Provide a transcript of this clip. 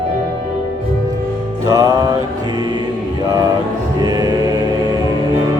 Таким, як є.